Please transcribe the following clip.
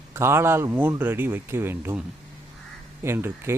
காலால் 3 அடி வைக்க வேண்டும் என்று.